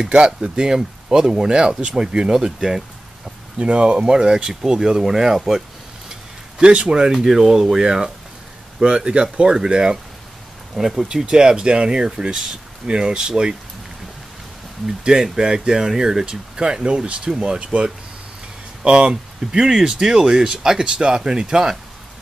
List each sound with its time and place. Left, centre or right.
0.0 s speech: right
3.5 s speech: right; by 5.4 s centre
6.6 s speech: right
10.8 s speech: centre
11.1 s speech: centre
14.9 s speech: centre
18.9 s speech: right